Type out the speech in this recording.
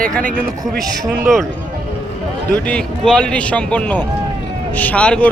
এখানে কিন্তু খুবই সুন্দর দুটি কোয়ালিটি সম্পন্ন ষাঁড় গরু।